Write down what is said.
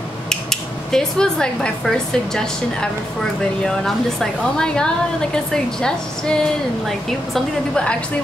This was like my first suggestion ever for a video, and I'm just like, oh my god, like a suggestion, and like people, something that people actually